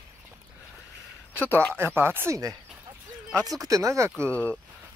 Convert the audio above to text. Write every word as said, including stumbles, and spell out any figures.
ちょっとやっぱ暑いね。暑くて長く。